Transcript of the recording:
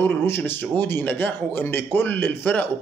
روشن السعودي نجاحه ان كل الفرق.